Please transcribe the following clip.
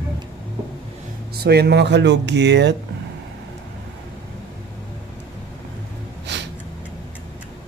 So, yan mga kalugit.